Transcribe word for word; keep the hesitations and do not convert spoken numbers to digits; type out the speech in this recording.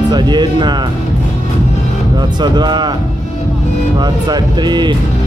dvadsaťjeden, dvadsaťdva, dvadsaťtri.